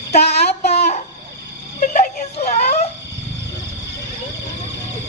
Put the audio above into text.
Tak apa, menangislah.